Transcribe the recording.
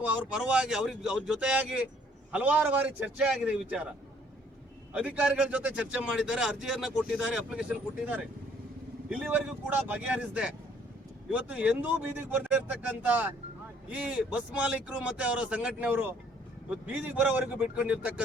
ಅವ್ರ ಪರವಾಗಿ ಅವ್ರ ಜೊತೆಯಾಗಿ ಹಲವಾರು ಬಾರಿ ಚರ್ಚೆ ಆಗಿದೆ ಈ ವಿಚಾರ. ಅಧಿಕಾರಿಗಳ ಜೊತೆ ಚರ್ಚೆ ಮಾಡಿದ್ದಾರೆ, ಅರ್ಜಿಯನ್ನ ಕೊಟ್ಟಿದ್ದಾರೆ, ಅಪ್ಲಿಕೇಶನ್ ಕೊಟ್ಟಿದ್ದಾರೆ. ಇಲ್ಲಿವರೆಗೂ ಕೂಡ ಬಗೆಹರಿಸದೆ ಇವತ್ತು ಎಂದೂ ಬೀದಿಗೆ ಬರ್ದೇ ಇರ್ತಕ್ಕಂಥ ಈ ಬಸ್ ಮಾಲೀಕರು ಮತ್ತೆ ಅವರ ಸಂಘಟನೆಯವರು ಇವತ್ತು ಬೀದಿಗೆ ಬರೋವರೆಗೂ ಬಿಟ್ಕೊಂಡಿರ್ತಕ್ಕಂಥ.